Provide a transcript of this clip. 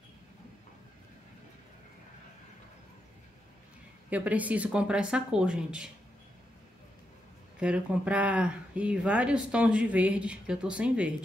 Eu preciso comprar essa cor, gente. Quero comprar e vários tons de verde, que eu tô sem verde.